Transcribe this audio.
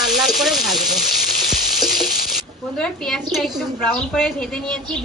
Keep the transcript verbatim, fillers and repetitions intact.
লাল লাল করে ভাজবো। বন্ধুরা, পেঁয়াজটা একটু ব্রাউন করে ভেজে নিয়েছি।